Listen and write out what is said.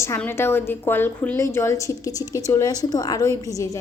সামনেটা ওই কল খুললেই জল ছিটকে ছিটকে চলে আসে, তো আরোই ভিজে যায়।